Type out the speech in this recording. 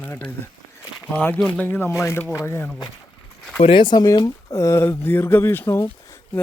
കേട്ടോ. ഇത് ഭാഗ്യമുണ്ടെങ്കിൽ നമ്മളതിന്റെ പുറകെയാണ് പോകുന്നത്. ഒരേ സമയം ദീർഘവീക്ഷണവും.